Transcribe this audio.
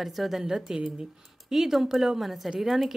పరిశోధనలో తేలింది. ఈ దుంపలో మన శరీరానికి